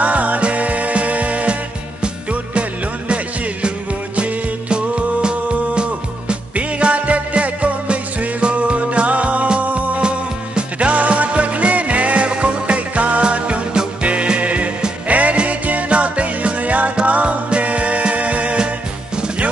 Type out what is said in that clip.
တယ်တိုးတက်လွန်တဲ့ရှေ့လူကိုချေထိုးဘေးကတက်တဲ့ကိုမိတ်ဆွေကိုတောင်းတတောင်အတွက်ကလေးနဲ့ပခုံးတိုက်ခါတွန်းထုတ်တယ်အဲ့ဒီကျင်တော့သိယုံစရာကောင်းတယ်။